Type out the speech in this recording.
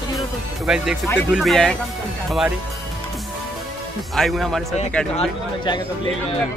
तो गाइस देख सकते हो धुल भैया है हमारे, आए हुए हैं हमारे साथ एकेडमी में। चाय का कप ले लिया।